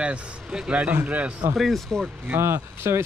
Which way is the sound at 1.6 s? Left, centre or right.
Centre.